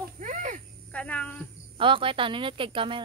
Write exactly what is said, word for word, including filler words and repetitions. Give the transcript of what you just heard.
Kanang Awa ko ito, ninot kay camera.